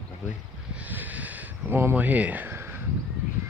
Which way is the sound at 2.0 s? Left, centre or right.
Right.